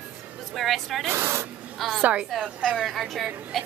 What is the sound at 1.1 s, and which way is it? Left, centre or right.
Speech, right.